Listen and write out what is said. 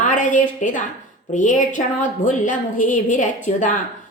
ഹാരചേഷ്ടിത പ്രിയേക്ഷണോദ്ഭുല്ലമുഖീഭിരച്യുത.